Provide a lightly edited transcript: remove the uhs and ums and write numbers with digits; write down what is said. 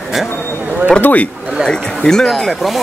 പുറത്തു പോയി. ഇന്ന് കണ്ടില്ലേ പ്രൊമോ?